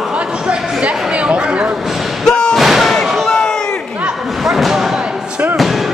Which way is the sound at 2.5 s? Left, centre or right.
Centre.